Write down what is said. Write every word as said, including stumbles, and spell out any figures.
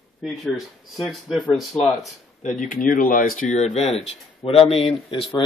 Features six different slots that you can utilize to your advantage. What I mean is, for